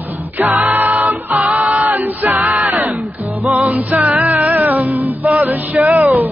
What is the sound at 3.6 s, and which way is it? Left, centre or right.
Music, right.